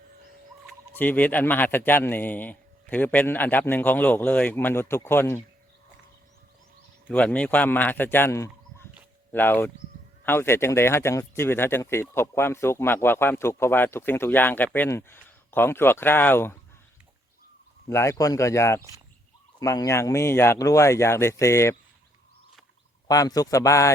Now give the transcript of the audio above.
ชีวิตอันมหัศจรรย์นี่ถือเป็นอันดับหนึ่งของโลกเลย มนุษย์ทุกคนล้วนมีความมหัศจรรย์ เฮาสิเฮ็ดจั่งใด ชีวิตเฮาจั่งสิพบความสุขมากกว่าความทุกข์ เพราะว่าทุกสิ่งทุกอย่างก็เป็นของชั่วคราว หลายคนก็อยากมั่งอยากมี อยากรวย อยากได้เสพความสุขสบาย